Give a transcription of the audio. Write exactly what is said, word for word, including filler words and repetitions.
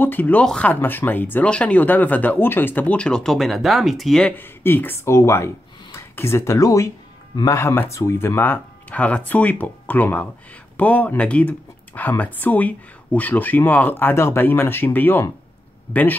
היא לא חד משמעית, זה לא שאני יודע בוודאות שההסתברות של אותו בן אדם היא תהיה X או Y, כי זה תלוי מה המצוי ומה הרצוי פה. כלומר, פה נגיד המצוי הוא שלושים או עד ארבעים אנשים ביום. בין